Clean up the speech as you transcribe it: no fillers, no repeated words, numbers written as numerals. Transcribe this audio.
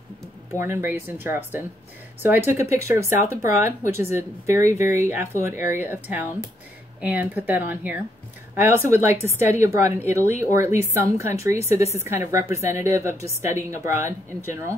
Born and raised in Charleston. So I took a picture of South Abroad, which is a very, very affluent area of town, and put that on here. I also would like to study abroad in Italy, or at least some country. So this is kind of representative of just studying abroad in general.